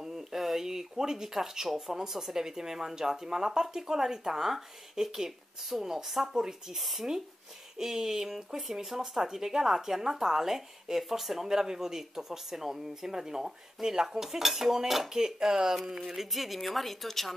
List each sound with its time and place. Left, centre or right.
0.0 s speech: centre
6.3 s speech: centre
6.8 s a woman's voice: centre
16.2 s a woman's voice: centre